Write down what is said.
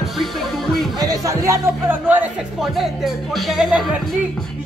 Free pay to win. Eres Adriano, pero no eres exponente, porque él es Berlín y